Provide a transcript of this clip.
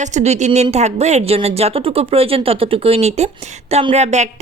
Just 2-3 দিন থাকবো, এর জন্য যতটুকু প্রয়োজন ততটুকুই নিতে। তো আমরা ব্যাগ।